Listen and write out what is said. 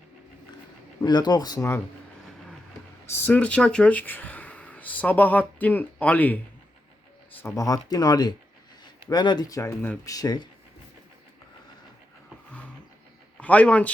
Millet okusun abi. Sırça Köşk Sabahattin Ali. Sabahattin Ali. Venedik Yayınları bir şey. Hayvan.